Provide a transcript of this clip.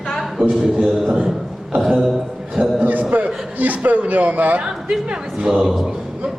Uśmiechnięta. A chętna. I spełniona. Ty już miałeś No. No.